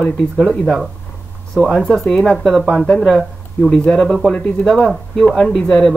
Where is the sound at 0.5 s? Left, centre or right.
Centre.